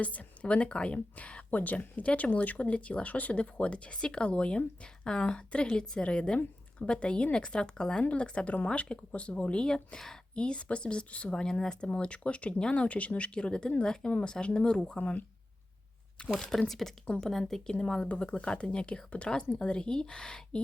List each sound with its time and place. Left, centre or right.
0.0 s speech: left; by 10.2 s centre
10.3 s speech: left
14.8 s speech: left
16.4 s speech: centre